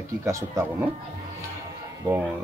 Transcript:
Ki kaso taxuno. Bon.